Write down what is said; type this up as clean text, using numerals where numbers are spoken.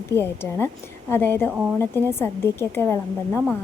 ആയിട്ടാണ്. അതായത് ഓണത്തിന് സദ്യക്കൊക്കെ വിളമ്പുന്ന.